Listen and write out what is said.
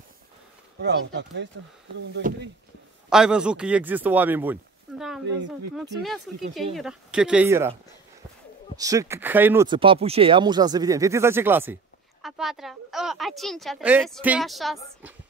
Bravo, tak, este 1, 2, 3. Ai văzut că există oameni buni. Da, am văzut. Mulțumesc lui Checheira. Checheira. Și hăinuță, papușei, am ușa să vedem. Fetița, ce clasă e? A patra, a cincea, trebuie să fiu a șasea.